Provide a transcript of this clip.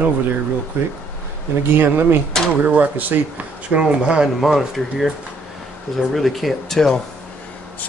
Over there real quick. And again, let me get over here where I can see what's going on behind the monitor here, because I really can't tell.